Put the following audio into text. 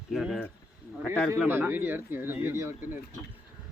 கரெக்டாக இருக்கலாமா? வீடியோ எடுத்து, வீடியோ எடுத்துன்னு எடுத்து.